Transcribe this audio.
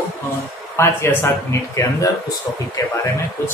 5 या 7 मिनट के अंदर उस टॉपिक के बारे में कुछ।